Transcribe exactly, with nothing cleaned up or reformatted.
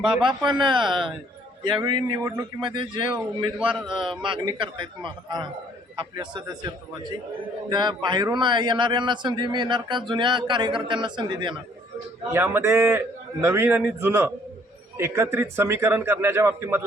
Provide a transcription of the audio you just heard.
बाबा, पण अ, यावेळी निवडणुकीमध्ये जे उमेदवार अ, मागणी करतायत मा- आ, आपल्या सदस्यत्वाची, त्या बाहेरून येणाऱ्यांना संधी मिळणार का जुन्या कार्यकर्त्यांना संधी देणार? यामध्ये नवीन आणि जुनं एकत्रित समीकरण करण्याच्या बाबतीमधला.